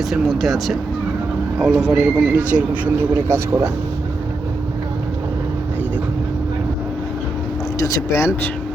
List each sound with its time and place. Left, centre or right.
0.1 s speech: centre
3.2 s speech: right
7.8 s speech: left